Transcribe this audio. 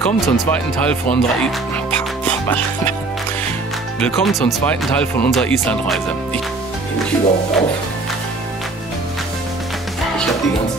Willkommen zum zweiten Teil von unserer Willkommen zum zweiten Teil von unserer Islandreise. Ich nehme mich überhaupt auf? Ich habe die ganze